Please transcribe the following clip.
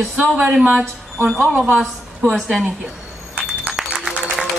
So very much on all of us who are standing here.